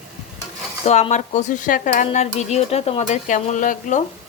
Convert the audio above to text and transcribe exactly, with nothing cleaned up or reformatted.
তো আমার কচুর শাক রান্নার ভিডিওটা তোমাদের কেমন লাগলো?